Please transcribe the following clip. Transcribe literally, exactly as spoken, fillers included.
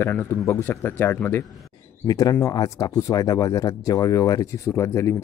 मित्रांनो, तुम्ही बघू शकता चार्टमध्ये. मित्रांनो, आज कापूस वायदा बाजारात जेव्हा व्यवहाराची सुरुवात झाली.